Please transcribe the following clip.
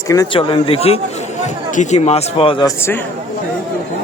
কিনে চলেন দেখি কি কি মাছ পাওয়া যাচ্ছে।